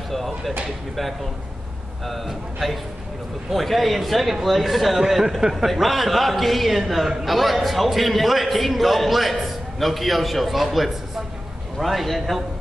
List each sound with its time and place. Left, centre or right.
0.1 s a man's voice: centre
2.0 s a man's voice: centre